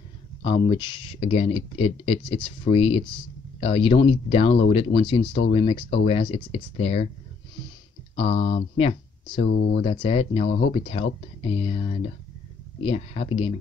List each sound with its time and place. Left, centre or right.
0.4 s speech: centre
8.3 s speech: left
8.7 s speech: left